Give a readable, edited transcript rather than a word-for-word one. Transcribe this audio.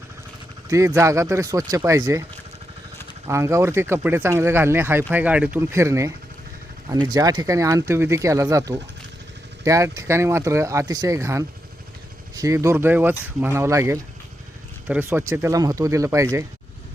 ती जागा तरी स्वच्छ पाहिजे. अंगावरती कपडे चांगले घालणे, हायफाय गाडीतून फिरणे आणि ज्या ठिकाणी अंत्यविधी केला जातो त्या ठिकाणी मात्र अतिशय घाण, ही दुर्दैवच म्हणावं लागेल. तर स्वच्छतेला महत्त्व दिलं पाहिजे.